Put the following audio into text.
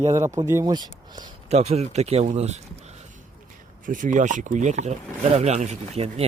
Я зараз подивимось. Так, що тут таке у нас? Щось у ящику є тут. Зараз глянемо, що тут є. Ні.